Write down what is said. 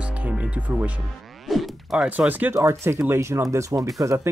Came into fruition. Alright, so I skipped articulation on this one because I think